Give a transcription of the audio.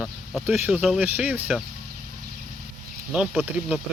А той, що залишився, нам потрібно.